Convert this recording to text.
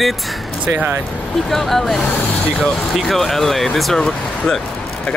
It. Say hi. Pico LA. Pico LA. This is where look. I got